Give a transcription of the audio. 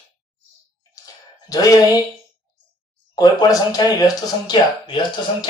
જોઈએ અહીં કોઈ પણ સંખ્યાની વ્યસ્ત સંખ્યા.